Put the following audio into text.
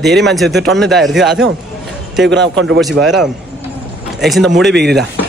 धेरै मान्छेहरू थियो, टन्नै दाइहरू थियो, आएको थियो। त्यही कुरा कन्ट्रोभर्सी भएर एकछिन त मुडै बिग्रिरह।